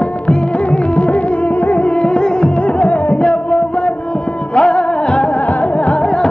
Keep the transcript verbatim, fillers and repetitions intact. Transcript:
(no speech)